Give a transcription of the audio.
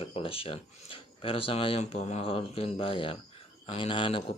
Sirkulasyon. Pero sa ngayon po mga ka-online buyer, ang hinahanap ko.